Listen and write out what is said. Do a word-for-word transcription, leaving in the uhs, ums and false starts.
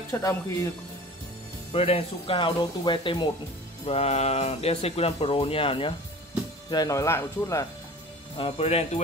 Chất âm khi Preden Suka Audio Tube tê một và đê xê quy năm Pro như nào nhé. Đây nói lại một chút là uh, Preden Tube.